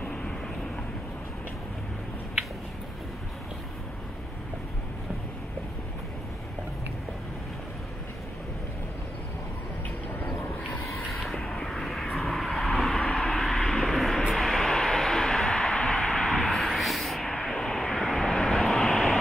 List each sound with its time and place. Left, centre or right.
0.0 s vehicle: centre
10.9 s a sound: centre
11.4 s vehicle: centre
13.0 s vehicle: centre
13.3 s vehicle: centre
13.9 s vehicle: centre
16.5 s vehicle: centre